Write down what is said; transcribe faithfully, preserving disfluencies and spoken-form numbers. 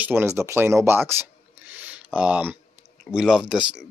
First one is the Plano box. Um, we love this.